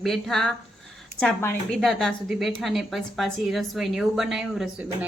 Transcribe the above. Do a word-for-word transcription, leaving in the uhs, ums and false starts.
બેઠા, ચા પાણી પીધા, ત્યાં સુધી બેઠા ને પછી પાછી રસોઈને એવું બનાવ્યું. રસોઈ બનાવી.